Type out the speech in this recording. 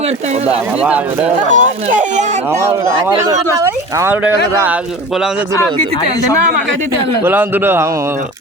আমার উঠে গেছে রাগ, বললাম যে দুটো, বললাম দুটো।